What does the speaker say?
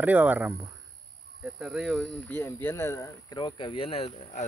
Arriba, Barrambo. Este río viene, creo que viene